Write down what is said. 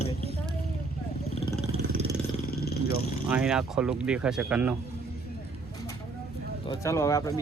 જો અહીં આખો લુક દેખાશે ઘરનો. તો ચાલો હવે આપણે.